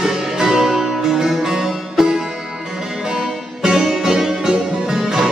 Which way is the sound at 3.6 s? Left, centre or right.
Centre.